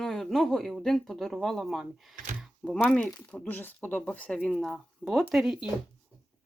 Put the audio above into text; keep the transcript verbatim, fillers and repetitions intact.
Одного і один подарувала мамі. Бо мамі дуже сподобався він на блотері і.